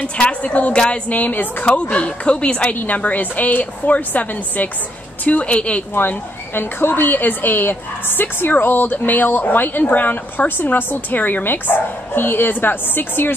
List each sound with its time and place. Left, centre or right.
0.0 s a woman's voice: left
5.9 s a woman's voice: left